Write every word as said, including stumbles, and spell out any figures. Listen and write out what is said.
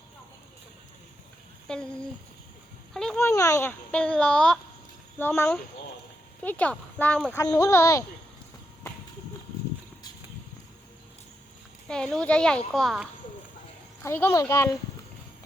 เป็น เขาเรียกว่าไงอ่ะ เป็นล้อ ล้อมั้ง ที่เจาะรางเหมือนคันนู้นเลย แต่รูจะใหญ่กว่า คันนี้ก็เหมือนกัน